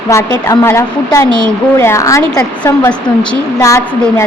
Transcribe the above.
वाटेत आम्हाला फुटाणे, गोळ्या आणि तत्सम वस्तूंची लाच देण्यात.